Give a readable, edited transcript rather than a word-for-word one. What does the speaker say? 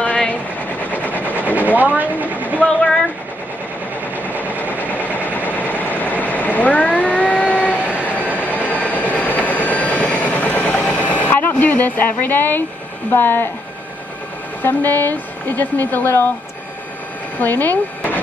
My wand blower. I don't do this every day, but some days it just needs a little cleaning.